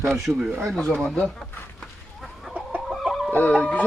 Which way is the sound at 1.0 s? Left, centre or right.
Centre.